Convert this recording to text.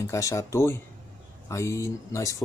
Encaixar a torre. Aí nós